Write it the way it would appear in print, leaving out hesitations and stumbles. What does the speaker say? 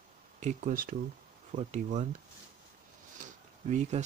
equals to 41, v का।